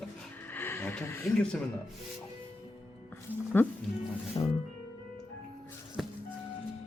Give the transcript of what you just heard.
아, 참 땡겼으면 나. 응? 응.